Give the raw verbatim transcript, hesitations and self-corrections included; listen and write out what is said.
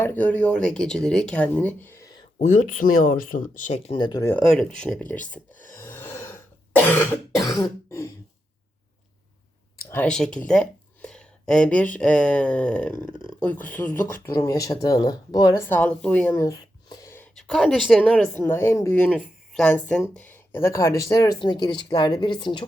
Görüyor ve geceleri kendini uyutmuyorsun şeklinde duruyor. Öyle düşünebilirsin. Her şekilde bir e, uykusuzluk durumu yaşadığını. Bu ara sağlıklı uyuyamıyorsun. Şimdi kardeşlerin arasında en büyüğünüz sensin ya da kardeşler arasındaki ilişkilerde birisini çok